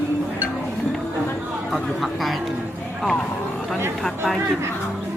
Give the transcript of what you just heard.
ตอนอยู่ภาคใต้กิน อ๋อ ตอนอยู่ภาคใต้กิน